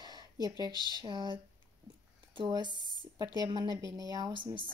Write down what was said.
Iepriekš par tiem man nebija ne jausmas.